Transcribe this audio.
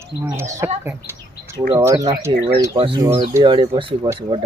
મારે સટકાય. પૂરા વાર નાખી, વળી પાછું હવે દિવાળી પછી પાછું.